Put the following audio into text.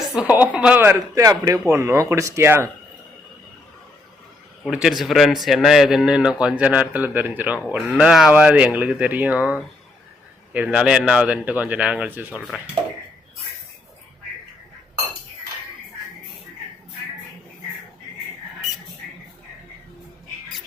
சோம்பை வறுத்து அப்படியே போடணும். குடிச்சிட்டியா? குடிச்சிருச்சு ஃப்ரெண்ட்ஸ். என்ன ஏதுன்னு இன்னும் கொஞ்ச நேரத்தில் தெரிஞ்சிடும். ஒன்றும் ஆகாது, எங்களுக்கு தெரியும். இருந்தாலும் என்ன ஆகுதுன்ட்டு கொஞ்சம் நேரம் கழிச்சு சொல்கிறேன்.